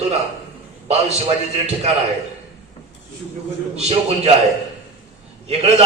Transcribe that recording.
ना, बाल शिवाजीचे ठिकाण आहे, शिवकुंज आहे. इकडे.